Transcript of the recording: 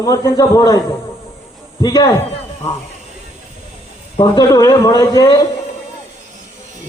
समोरच्यांचा फोडायचा, ठीक आहे. हा, फक्त डोळे फोडायचे.